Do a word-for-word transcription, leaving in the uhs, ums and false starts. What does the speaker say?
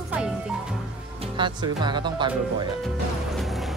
ใส่จริงๆเหรอ ถ้าซื้อมาก็ต้องไปบ่อยๆอ่ะ